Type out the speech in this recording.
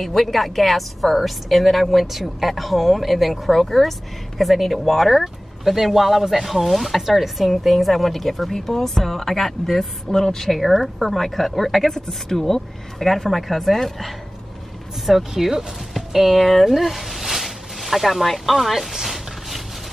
Went and got gas first, and then I went to At Home and then Kroger's because I needed water. But then while I was at home, I started seeing things I wanted to get for people. So I got this little chair for my cousin, or I guess it's a stool. I got it for my cousin. It's so cute. And I got my aunt.